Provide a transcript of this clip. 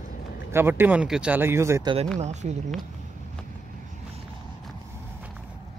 కాబట్టి మనకి చాలా యూజ్ అవుతుందని నా ఫీలింగ్.